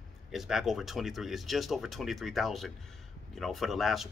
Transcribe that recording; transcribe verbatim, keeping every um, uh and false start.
It's back over twenty-three. It's just over twenty-three thousand, you know, for the last